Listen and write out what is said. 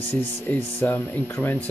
Is incremental.